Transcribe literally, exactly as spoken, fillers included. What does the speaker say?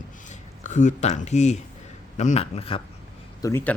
คือต่างที่น้ำหนักนะครับ ตัวนี้จะ